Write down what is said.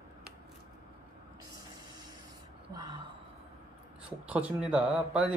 와우. 속 터집니다. 빨리.